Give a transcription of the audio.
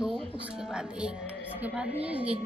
दो, उसके बाद एक, उसके बाद ये गेहूँ।